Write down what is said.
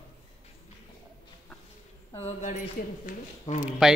అగో గడేసిర్రు చూడు. పై.